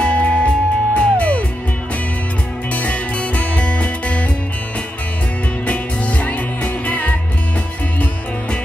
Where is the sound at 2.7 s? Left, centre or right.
Left.